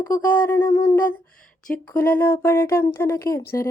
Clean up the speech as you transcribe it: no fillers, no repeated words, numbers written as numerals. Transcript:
కారణముండదు. చిక్కులలో పడటం తనకేం సరదా.